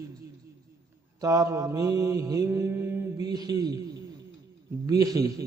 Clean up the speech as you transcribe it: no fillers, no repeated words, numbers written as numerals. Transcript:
তারমিহিম বিহি, বিহি।